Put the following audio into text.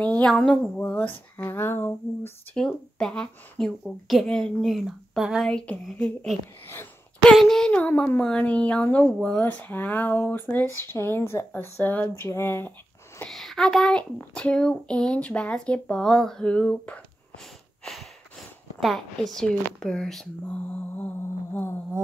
On the worst house. Too bad you were getting in a bike. Spending all my money on the worst house. Let's change the subject. I got a 2-inch basketball hoop that is super small.